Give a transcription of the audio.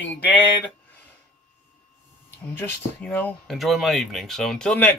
Dead. And just, you know, enjoy my evening. So until next